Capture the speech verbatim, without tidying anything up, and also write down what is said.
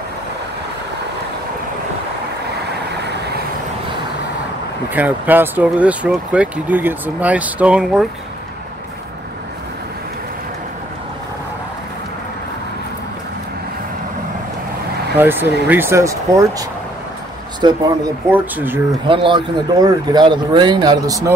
We kind of passed over this real quick. You do get some nice stone work. Nice little recessed porch. Step onto the porch as you're unlocking the door, get out of the rain, out of the snow.